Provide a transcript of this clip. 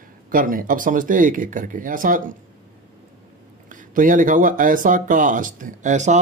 करने। अब समझते हैं एक एक करके। ऐसा तो यहाँ लिखा हुआ ऐसा का अस्ति, ऐसा।